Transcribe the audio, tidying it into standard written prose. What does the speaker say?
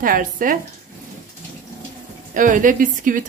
Tersi. Öyle bisküvit.